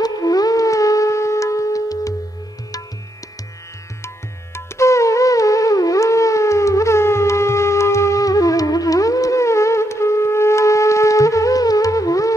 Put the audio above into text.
(no speech)